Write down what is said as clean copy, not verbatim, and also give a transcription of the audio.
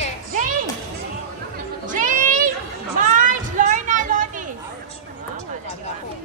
Jane! Jane! Marge! Lorna! Lodi!